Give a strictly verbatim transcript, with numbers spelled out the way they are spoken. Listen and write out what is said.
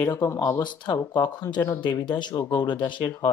এরকম অবস্থাও কখন যেন দেবীদাস ও গৌরদাসের হয়।